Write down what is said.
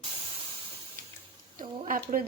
તો આપણું.